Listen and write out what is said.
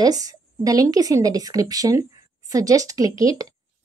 The link is in the description, so just click it.